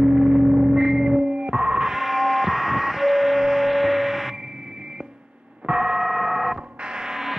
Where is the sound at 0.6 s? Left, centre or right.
Centre.